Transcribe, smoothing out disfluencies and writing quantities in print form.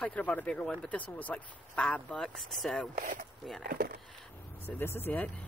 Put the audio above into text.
I could have bought a bigger one, but this one was like $5, so, you know. So this is it.